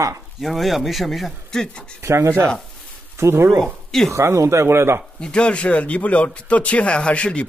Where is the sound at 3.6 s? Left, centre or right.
Centre.